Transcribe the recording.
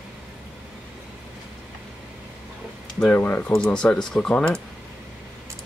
There, when it closes on the site, just click on it.